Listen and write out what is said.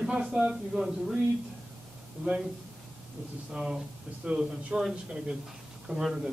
You pass that, you go into read, the length, which is now is still a short, it's going to get converted.